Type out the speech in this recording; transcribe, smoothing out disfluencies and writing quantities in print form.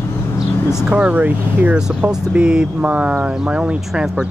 This car right here is supposed to be my only transport.